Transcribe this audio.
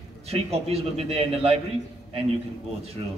Three copies will be there in the library and you can go through.